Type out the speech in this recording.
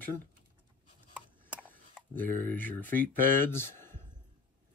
There is your feet pads.